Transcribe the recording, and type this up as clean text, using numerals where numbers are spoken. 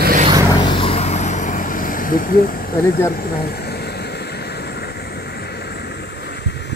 देखिए पहले जर्क रहा है।